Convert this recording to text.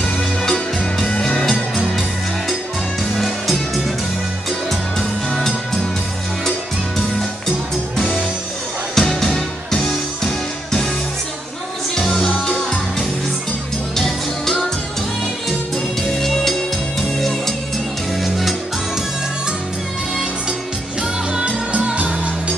So close your eyes, that's a lovely way to be. Oh, your heart alone.